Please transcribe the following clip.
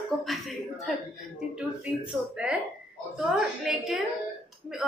आपको पता ही 32 टीथ्स होते हैं। तो लेकिन।